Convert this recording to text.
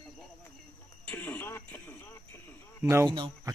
Não. Aqui não.